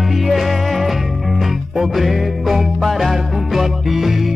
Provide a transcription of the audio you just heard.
Podré comparar junto a ti.